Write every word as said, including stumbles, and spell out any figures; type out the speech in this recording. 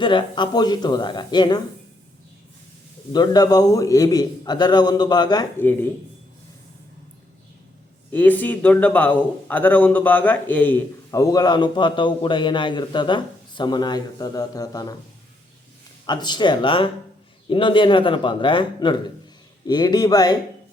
ಇದರ ಅಪೋಸಿಟ್ ಹೋದಾಗ ಏನು? ದೊಡ್ಡ ಬಾಹು ಎ ಬಿ, ಅದರ ಒಂದು ಭಾಗ A D. A C ದೊಡ್ಡ ಬಾಹು, ಅದರ ಒಂದು ಭಾಗ ಎ ಇ. ಅವುಗಳ ಅನುಪಾತವು ಕೂಡ ಏನಾಗಿರ್ತದ? ಸಮನಾಗಿರ್ತದ ಅಂತ ಹೇಳ್ತಾನ. ಅಷ್ಟೇ ಅಲ್ಲ, ಇನ್ನೊಂದು ಏನು ಹೇಳ್ತಾನಪ್ಪ ಅಂದ್ರೆ, ನೋಡ್ರಿ, A D by.